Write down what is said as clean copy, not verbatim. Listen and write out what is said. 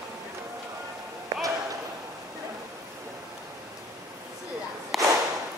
是啊。